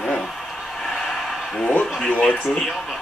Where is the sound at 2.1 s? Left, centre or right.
Left.